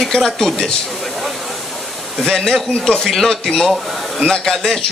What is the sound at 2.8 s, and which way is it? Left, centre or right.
A man's voice, centre.